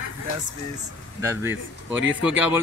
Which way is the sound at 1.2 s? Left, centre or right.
Centre.